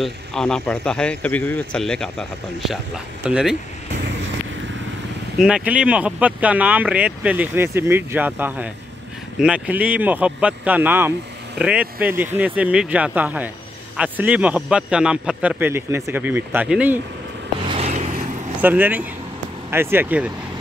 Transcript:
आना पड़ता है, कभी कभी मैं चलने का आता रहता हूँ इंशाअल्लाह, समझे नहीं। नकली मोहब्बत का नाम रेत पे लिखने से मिट जाता है, नकली मोहब्बत का नाम रेत पे लिखने से मिट जाता है, असली मोहब्बत का नाम पत्थर पे लिखने से कभी मिटता ही नहीं, समझे नहीं। ऐसी अकीद है।